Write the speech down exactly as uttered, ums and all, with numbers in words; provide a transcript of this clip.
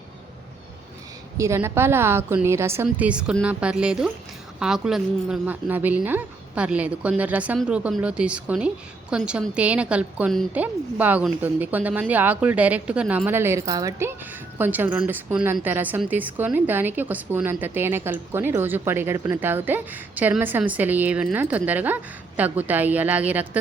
ఈ రణపాల ఆకుని రసం తీసుకున్నా పర్లేదు, ఆకుల నమిలినా పర్లేదు. కొందరు రసం రూపంలో తీసుకొని కొంచెం తేనె కలుపుకుంటే బాగుంటుంది. కొంతమంది ఆకులు డైరెక్ట్గా నమలలేరు కాబట్టి కొంచెం రెండు స్పూన్లంత రసం తీసుకొని దానికి ఒక స్పూన్ అంత తేనె కలుపుకొని రోజు పడిగడుపున తాగితే చర్మ సమస్యలు ఏవి ఉన్నా తొందరగా తగ్గుతాయి. అలాగే రక్త.